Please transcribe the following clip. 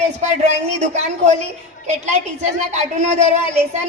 પર ડ્રોઈંગની દુકાન ખોલી, કેટલાય ટીચર્સના કાર્ટૂનો દોરવા, લેસન.